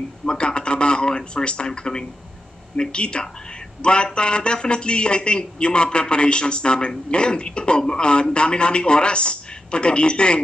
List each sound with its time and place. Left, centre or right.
0.2 s a man's voice: left